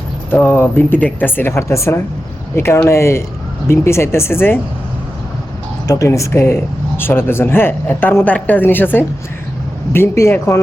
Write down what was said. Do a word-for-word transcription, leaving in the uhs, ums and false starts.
তো বিএনপি দেখতেছে, এটা পারতেছে না। এই কারণে বিএনপি চাইতেছে যে ডক্টর ইউনূসকে সরাতে জন্য। হ্যাঁ, তার মধ্যে আরেকটা জিনিস আছে, বিএনপি এখন।